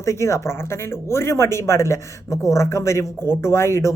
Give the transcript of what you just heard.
പ്രാർത്ഥിക്കുക. പ്രാർത്ഥനയിൽ ഒരു മടിയും പാടില്ല. നമുക്ക് ഉറക്കം വരും, കോട്ടുവായി ഇടും.